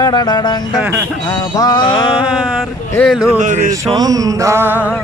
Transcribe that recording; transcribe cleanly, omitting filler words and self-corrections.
আবার এলো রে সন্ধ্যা।